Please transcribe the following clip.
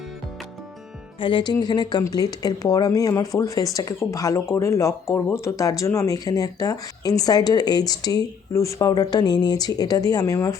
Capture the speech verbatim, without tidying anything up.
Highlighting এখানে complete. এরপর আমি আমার ফুল ফেসটাকে খুব ভালো করে লক করব। তো তার জন্য আমি এখানে একটা ইনসাইডের এইচডি লুজ পাউডারটা নিয়ে নিয়েছি। এটা দিয়ে আমি আমার।